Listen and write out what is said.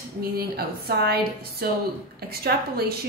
Meaning outside. So extrapolation.